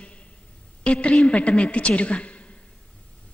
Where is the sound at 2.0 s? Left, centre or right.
Left.